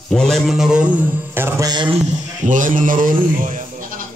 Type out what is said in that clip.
Mulai menurun, RPM mulai menurun.